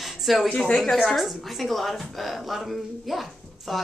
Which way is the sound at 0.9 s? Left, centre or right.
Centre.